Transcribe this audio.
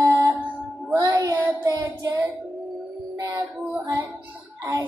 ويتجنبها.